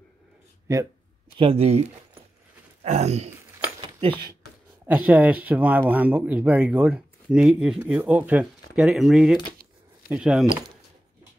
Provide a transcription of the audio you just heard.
Yep. So the this SAS Survival Handbook is very good. Neat. You ought to get it and read it. It's